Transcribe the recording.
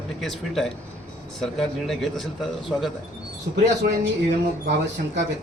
आपली केस फिट आहे. सरकार निर्णय घेत असेल तर स्वागत आहे. सुप्रिया सुळेंनी ईव्हीएम बाबत शंका व्यक्त.